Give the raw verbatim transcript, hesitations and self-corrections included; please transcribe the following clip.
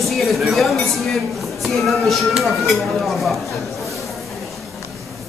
Siguen estudiando y siguen, siguen dando shiurim aquí.